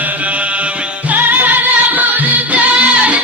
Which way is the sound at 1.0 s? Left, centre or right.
Right.